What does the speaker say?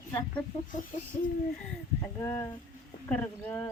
अगं खरंच ग.